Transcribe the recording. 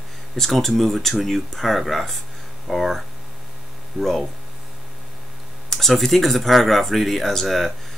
it's going to move it to a new paragraph or row. So if you think of the paragraph really as a